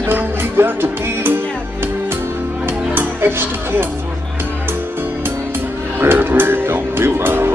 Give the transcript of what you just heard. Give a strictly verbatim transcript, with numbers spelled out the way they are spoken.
Know we got to be extra careful that we don't build our